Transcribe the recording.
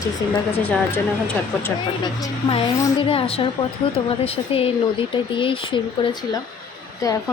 সিম্বার কাছে যাওয়ার জন্য এখন ছটফট ছটফট লাগছে। মায়ের মন্দিরে আসার পথেও তোমাদের সাথে এই নদীটা দিয়েই শুরু করেছিলাম। তো এখন।